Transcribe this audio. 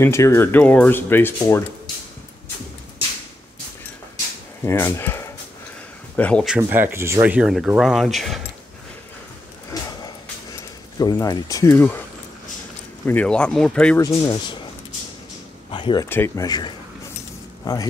Interior doors, baseboard, and that whole trim package is right here in the garage. Go to 92. We need a lot more pavers than this. I hear a tape measure.